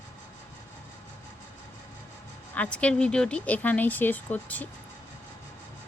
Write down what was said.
আজকের ভিডিওটি এখানেই শেষ করছি।